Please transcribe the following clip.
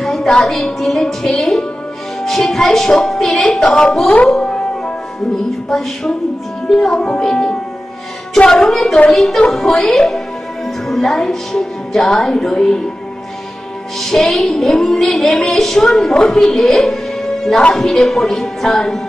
তাদের দিলে ঠেলে, সেথায় শক্তিরে তব নির্বাসন দিলে অবমেনে। চরণে দলিত হয়ে ধুলায় সে যায় রয়ে। সেই নিম্নে নেমে এসো নহিলে নাহিরে পরিত্রাণ।